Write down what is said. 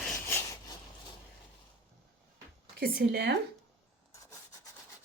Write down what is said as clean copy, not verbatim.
Keselim.